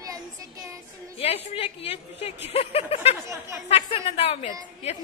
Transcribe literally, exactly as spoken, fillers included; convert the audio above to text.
yetmish ikki, yetmish ikki. Saksondan davom et.